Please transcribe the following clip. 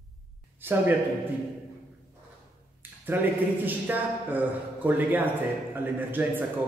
Salve a tutti. Tra le criticità collegate all'emergenza